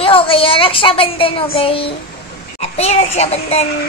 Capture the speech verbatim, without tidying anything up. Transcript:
हो गई और रक्षाबंधन हो गई। हैप्पी रक्षाबंधन।